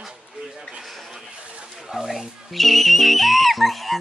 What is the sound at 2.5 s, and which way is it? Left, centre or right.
Music, centre.